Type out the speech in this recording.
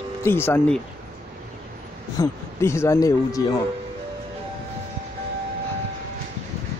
第三列，第三列无接话。